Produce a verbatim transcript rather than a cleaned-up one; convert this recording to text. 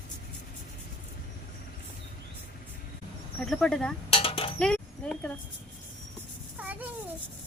కట్లు పడ్డదా? లేదు లేదు కదా.